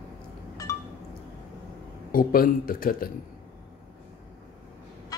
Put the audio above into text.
Open the curtain.